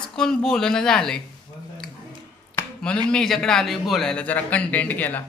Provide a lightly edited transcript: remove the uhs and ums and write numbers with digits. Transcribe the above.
कोण बोलणं झालंय म्हणून मी हिच्याकडे आलोय बोलायला, जरा कंटेंट केला.